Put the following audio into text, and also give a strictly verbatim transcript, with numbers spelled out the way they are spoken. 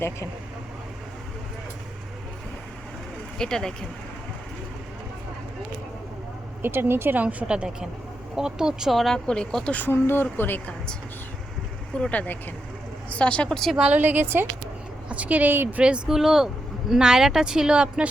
দেখেন, এটা দেখেন, এটা নিচের অংশটা দেখেন কত চড়া করে, কত সুন্দর করে কাজ, পুরোটা দেখেন। সো আশা করছি ভালো লেগেছে আজকের এই ড্রেসগুলো। নায়রাটা ছিল আপনার।